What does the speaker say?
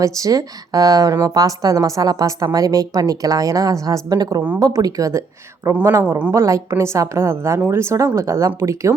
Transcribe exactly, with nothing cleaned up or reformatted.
வச்சு நம்ம பாஸ்தா, இந்த மசாலா பாஸ்தா மாதிரி மேக் பண்ணிக்கலாம். ஏன்னா ஹஸ்பண்டுக்கு ரொம்ப பிடிக்கும் அது. ரொம்ப நாங்கள் ரொம்ப லைக் பண்ணி சாப்பிட்றது அதுதான். நூடுல்ஸோடு அவங்களுக்கு அதுதான் பிடிக்கும்.